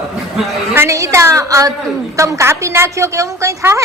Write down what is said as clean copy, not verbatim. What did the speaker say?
અને ઈ તમે કાપી નાખ્યો કે એવું કઈ થાય?